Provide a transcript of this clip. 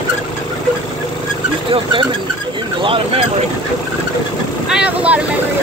You still filming? Use a lot of memory. I have a lot of memory.